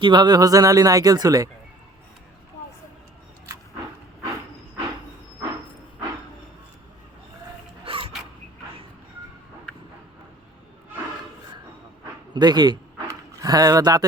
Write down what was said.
কিভাবে হোসেন আলী নাইকেল ছুলে। দেখি, হ্যাঁ, এবার দাঁতে।